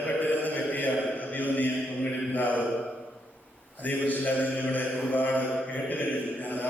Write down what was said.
പെട്ടിരുന്ന വ്യക്തിയാണ് അഭിവന്ദ്യ പൊന്മുടി പിതാവ്. അതേക്കുറിച്ചെല്ലാം നിങ്ങളിവിടെ ഒരുപാട് കേട്ട് കഴിഞ്ഞു. ഞാനത്.